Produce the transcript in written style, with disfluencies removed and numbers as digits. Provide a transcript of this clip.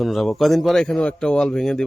কদিন পরে এখানেও একটা ওয়াল ভেঙে দিব।